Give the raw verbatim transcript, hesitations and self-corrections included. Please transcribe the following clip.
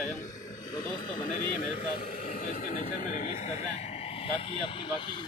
आया हूँ। तो दोस्तों बने रहिए मेरे साथ। तो इसके नेचर में रिलीज़ कर रहे हैं ताकि ये अपनी बाकी।